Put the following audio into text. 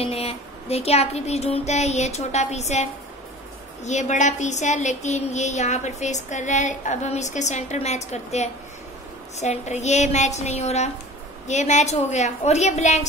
लेने हैं। देखिए आखिरी पीस ढूंढते हैं। ये छोटा पीस है, ये बड़ा पीस है, लेकिन ये यहाँ पर फेस कर रहा है। अब हम इसका सेंटर मैच करते हैं। सेंटर ये मैच नहीं हो रहा, ये मैच हो गया और ये ब्लैंक।